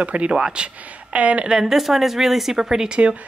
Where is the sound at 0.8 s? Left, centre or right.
Right.